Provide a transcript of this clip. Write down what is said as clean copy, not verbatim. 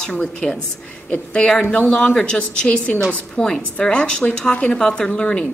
With kids. They are no longer just chasing those points. They're actually talking about their learning.